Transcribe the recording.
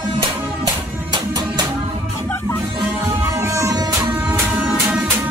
(no speech)